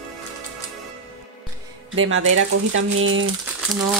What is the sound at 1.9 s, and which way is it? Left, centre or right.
Speech, right.